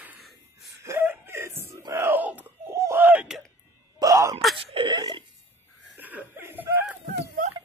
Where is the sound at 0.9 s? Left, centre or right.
Right.